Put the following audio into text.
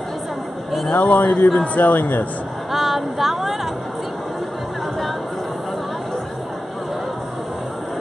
And how long have you been selling this? That one, I think we've been around 5 years.